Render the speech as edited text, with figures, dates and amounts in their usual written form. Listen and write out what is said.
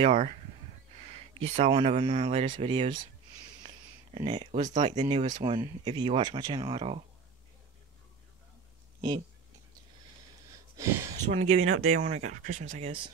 They are. You saw one of them in my latest videos. And it was like the newest one, if you watch my channel at all. Yeah. Just want to give you an update on what I got for Christmas, I guess.